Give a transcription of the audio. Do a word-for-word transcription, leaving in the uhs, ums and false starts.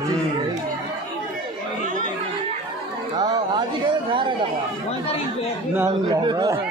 हाँ आज ही जा रहा था।